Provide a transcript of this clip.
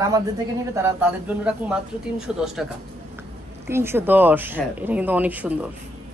আমাদের থেকে নিবে তারা, তাদের জন্য রাখুন মাত্র 310 টাকা। 310। হ্যাঁ। এটা কিন্তু অনেক সুন্দর।